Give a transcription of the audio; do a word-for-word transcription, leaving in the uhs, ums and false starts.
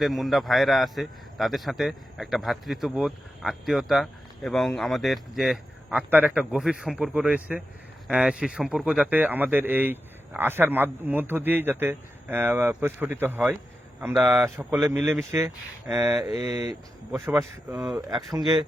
মুন্ডা ভাইয়েরা আছে, তাদের সাথে একটা ভ্রাতৃত্ববোধ, আত্মীয়তা এবং আমাদের যে আত্মার একটা গভীর সম্পর্ক রয়েছে, আহ, সেই সম্পর্ক যাতে আমাদের এই আশার মাধ- মধ্য দিয়েই যাতে আহ, প্রস্ফুটিত হয়। আমরা সকলে মিলেমিশে আহ, এই বসবাস আহ, একসঙ্গে।